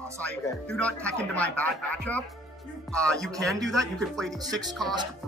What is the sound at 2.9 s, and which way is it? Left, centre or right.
Speech, centre.